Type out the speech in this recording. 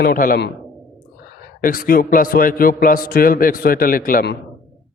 উঠালাম, x cube plus y cube plus 12 x ওয়াইটা লিখলাম।